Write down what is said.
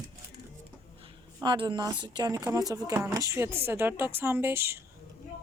Ardından sütyen yıkama topu gelmiş. Fiyatı ise 4.95.